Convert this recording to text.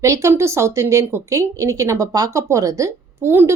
Welcome to South Indian cooking. இன்றைக்கி நம்ம பார்க்க போகிறது பூண்டு.